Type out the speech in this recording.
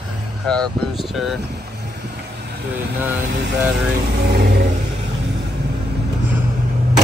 Power booster, 289, new battery.